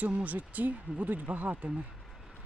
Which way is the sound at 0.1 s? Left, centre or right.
Right.